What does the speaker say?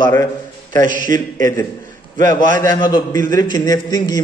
Təşkil edib. Və Vahid Əhmədov bildirib ki, neftin qiyməti